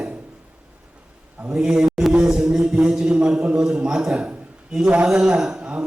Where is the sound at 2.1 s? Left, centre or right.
Centre.